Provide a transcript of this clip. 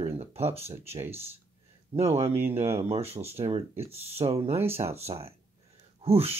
And the pup, said Chase. No, I mean, Marshall stammered, it's so nice outside. Whoosh!